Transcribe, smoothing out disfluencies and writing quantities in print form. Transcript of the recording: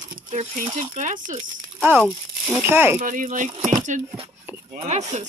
They're painted glasses. Oh, okay. Somebody, like, painted glasses.